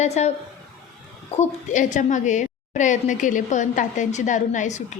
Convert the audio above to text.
त्याचा खूप याच्यामागे प्रयत्न केले, पण तात्यांची दारू नाही सुटली.